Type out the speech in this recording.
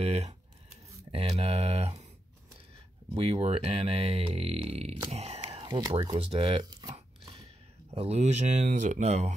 And we were in a, what break was that? Illusions? No.